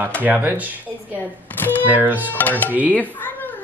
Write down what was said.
Cabbage. It's good. There's corned beef.